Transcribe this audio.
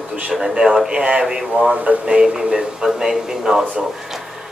And they're like, yeah, we want, but maybe not. So.